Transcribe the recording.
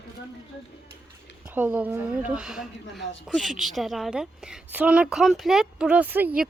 Havalanıyordu. Kuş uçtu herhalde. Sonra komplet burası.